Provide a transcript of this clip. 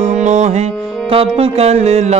मोहे कब गल।